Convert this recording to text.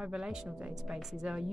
Relational databases are